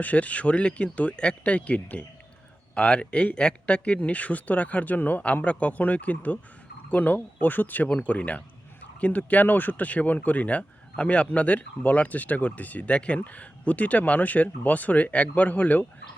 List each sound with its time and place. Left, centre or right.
0.0 s speech: left